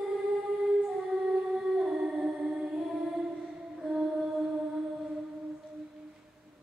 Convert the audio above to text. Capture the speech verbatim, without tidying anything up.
Go.